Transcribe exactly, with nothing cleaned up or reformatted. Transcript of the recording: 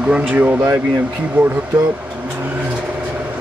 Grungy old I B M keyboard hooked up.